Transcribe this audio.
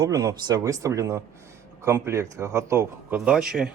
Зроблено, все виставлено. Комплект готов к отдаче.